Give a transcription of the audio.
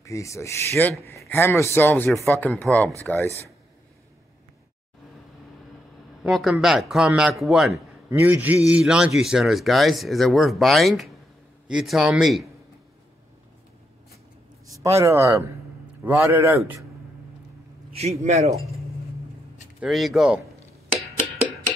Piece of shit. Hammer solves your fucking problems, guys. Welcome back. Carmac 1. New GE laundry centers, guys. Is it worth buying? You tell me. Spider arm. Rotted out. Cheap metal. There you go.